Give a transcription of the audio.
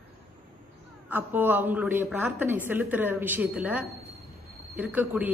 அப்போது அவங்களுடைய பிரார்த்தனை செலுத்துகிற விஷயத்தில் இருக்கக்கூடிய